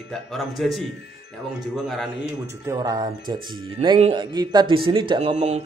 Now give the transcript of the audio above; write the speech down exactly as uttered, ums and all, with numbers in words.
Tidak ora bejaji. Nek wong Jawa ngarani wujude ora bejaji. Neng kita di sini tidak ngomong.